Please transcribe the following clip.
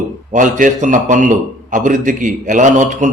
వాళ్ళు చేస్తున్న పనులు అభివృద్ధికి ఎలా నోచుకుంటున్నాయి?